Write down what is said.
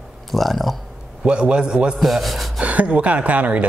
Lionel. What kind of clownery does